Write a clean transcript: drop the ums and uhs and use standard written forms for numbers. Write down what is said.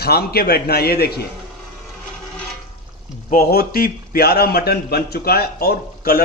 थाम के बैठना है। ये देखिए बहुत ही प्यारा मटन बन चुका है और कलर।